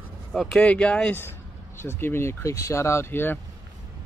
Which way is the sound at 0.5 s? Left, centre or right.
Centre.